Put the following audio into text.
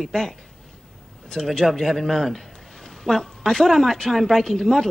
Me back. What sort of a job do you have in mind? Well, I thought I might try and break into modelling.